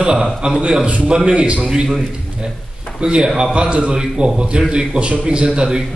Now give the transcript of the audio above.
아마 거기 아마 수만 명이 상주 인원일 텐데 거기에 아파트도 있고 호텔도 있고 쇼핑센터도 있고.